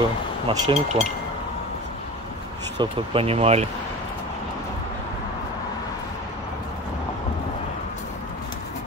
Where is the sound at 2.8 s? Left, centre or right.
Right.